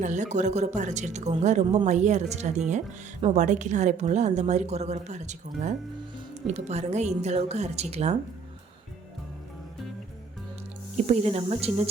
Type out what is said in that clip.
நல்லா கொர கொரப்பாக அரைச்சி எடுத்துக்கோங்க. ரொம்ப மையாக அரைச்சிடாதீங்க. நம்ம வடைக்கெல்லாம் அரைப்போம்ல, அந்த மாதிரி கொர கொரப்பாக அரைச்சிக்கோங்க. இப்போ பாருங்கள், இந்த அளவுக்கு அரைச்சிக்கலாம். இப்போ இதை நம்ம சின்ன